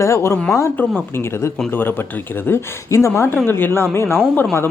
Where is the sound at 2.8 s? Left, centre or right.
Left.